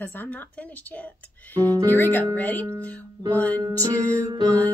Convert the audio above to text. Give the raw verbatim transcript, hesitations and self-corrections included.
Because I'm not finished yet. Here we go. Ready? One, two, one.